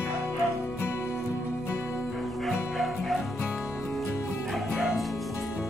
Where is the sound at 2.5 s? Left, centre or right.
Centre.